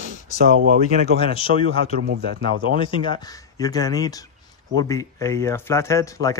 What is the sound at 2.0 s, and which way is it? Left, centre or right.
Speech, right.